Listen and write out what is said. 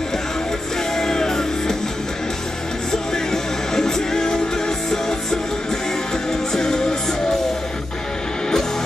How it stands. Something into the soul, so deep into the soul.